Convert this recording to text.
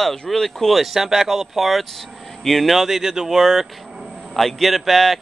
That was really cool. They sent back all the parts. You know they did the work. I get it back.